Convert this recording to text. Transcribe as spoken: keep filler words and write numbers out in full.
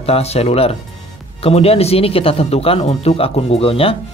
Data seluler. Kemudian di sini kita tentukan untuk akun Google-nya.